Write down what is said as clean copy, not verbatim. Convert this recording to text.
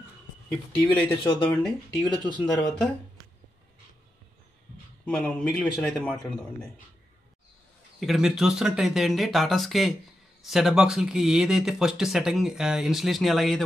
ఇప్పుడు టీవీలో అయితే చూద్దామండి. టీవీలో చూసిన తర్వాత మనం మిగిలిన విషయాలు అయితే మాట్లాడదామండి. ఇక్కడ మీరు చూస్తున్నట్టయితే అండి, టాటా స్కై సెటప్ బాక్సులకి ఏదైతే first setting installation ఎలాగైతే